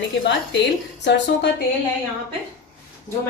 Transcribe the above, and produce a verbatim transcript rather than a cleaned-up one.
के बाद तेल, सरसों का तेल है यहाँ पे जो।